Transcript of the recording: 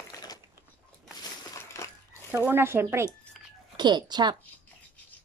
So, una, syempre, ketchup.